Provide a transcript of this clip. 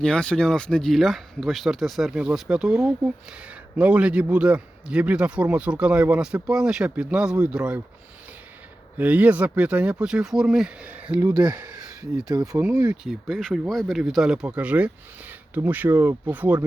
Дня. Сьогодні у нас неділя, 24 серпня 2025 року. На огляді буде гібридна форма Цуркана Івана Степановича під назвою Драйв. Є запитання по цій формі. Люди і телефонують, і пишуть в Вайбері. Віталя, покажи. Тому що по формі.